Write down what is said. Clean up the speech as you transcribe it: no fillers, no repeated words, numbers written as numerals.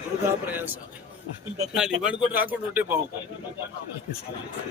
వృధా ప్రయాస. ఇవన్నీ కూడా రాకుండా ఉంటే బాగుంటుంది.